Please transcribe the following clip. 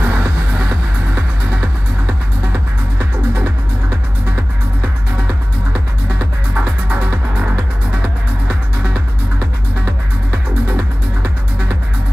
(no speech)